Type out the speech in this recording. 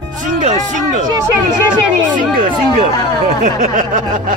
新个新个，谢谢你，谢谢你。新个新个。